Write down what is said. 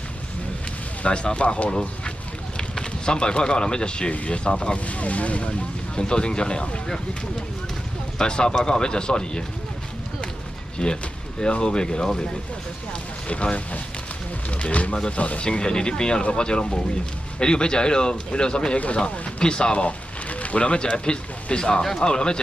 来300块咯，300块，敢有人欲食鳕鱼的300，像桌顶遮尔。来300，敢有欲食鳕鱼的？是的，这好卖过，我卖卖，下跤嘿，卖莫阁走咧，先下伫你边仔落，我这拢无位。欸，你有欲食彼个啥物？彼叫啥？披萨无？有人欲食披萨，啊，有人欲食。